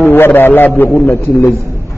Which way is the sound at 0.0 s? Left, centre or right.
Left.